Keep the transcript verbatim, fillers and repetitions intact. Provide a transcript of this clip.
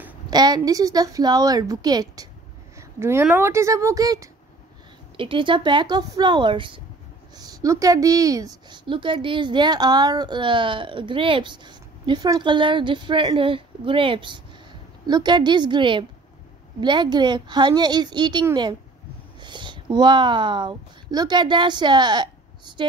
And this is the flower bouquet. Do you know what is a bouquet? It is a pack of flowers. Look at these. Look at these. There are uh, grapes. Different color, different uh, grapes. Look at this grape. Black grape. Hanya is eating them. Wow. Look at this uh,